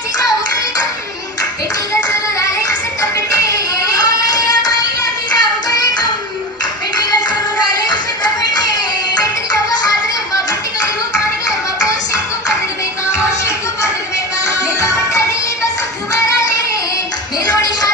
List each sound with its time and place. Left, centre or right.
3.0 s a sound: left
7.9 s music: left
14.4 s music: left